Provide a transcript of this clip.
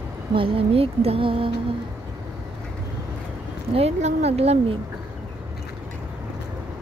Malamig na. Ngayon lang naglamig.